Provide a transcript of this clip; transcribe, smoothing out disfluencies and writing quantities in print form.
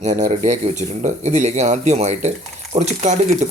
ഞാൻ റെഡിയാക്കി വെച്ചിട്ടുണ്ട്. ഇതിലേക്ക് ആദ്യമായിട്ട് കുറച്ച് കടുകിട്ട്.